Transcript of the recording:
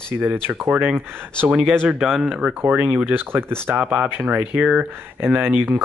See that it's recording. So when you guys are done recording, you would just click the stop option right here, and then you can